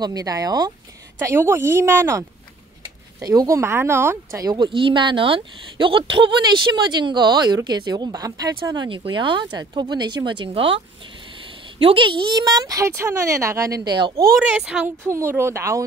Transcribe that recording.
겁니다요. 자, 요거 2만원. 자, 요거 만원. 자, 요거 2만원. 요거 토분에 심어진 거 요렇게 해서 요거 18,000원이고요. 자, 토분에 심어진 거. 요게 28,000원에 나가는데요. 올해 상품으로 나온.